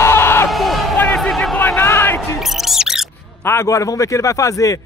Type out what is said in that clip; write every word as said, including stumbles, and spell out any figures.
Olha esse Dragonite! Agora vamos ver o que ele vai fazer.